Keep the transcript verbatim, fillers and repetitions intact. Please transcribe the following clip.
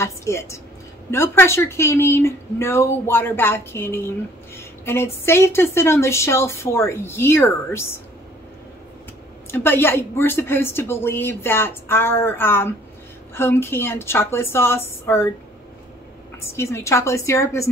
That's it. No pressure canning, no water bath canning, and it's safe to sit on the shelf for years. But yeah, we're supposed to believe that our um, home canned chocolate sauce, or excuse me, chocolate syrup is